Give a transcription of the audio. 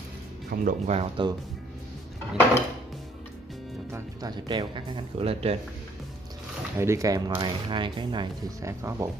không đụng vào tường. Như thế chúng ta sẽ treo các cái cánh cửa lên trên. Thì đi kèm ngoài hai cái này thì sẽ có bộ.